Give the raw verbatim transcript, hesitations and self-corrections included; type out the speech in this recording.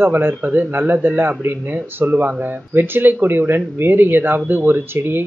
வளர்ப்பது நல்லதல்ல அப்படின்னு சொல்லுவாங்க. வெற்றிலை கொடியுடன் வேறு ஏதாவது ஒரு செடியை